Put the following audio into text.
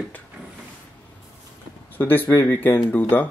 So this way we can do the